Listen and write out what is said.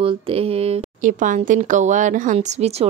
बोलते हैं। ये 5 दिन कौवा और हंस भी छोड़।